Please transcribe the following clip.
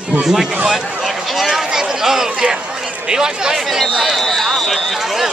Like what? And then I was able to Oh, yeah. He likes playing.